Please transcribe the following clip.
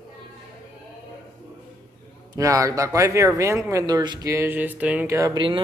Ah, tá quase fervendo, comedor de queijo. Esse trem não quer abrir, não.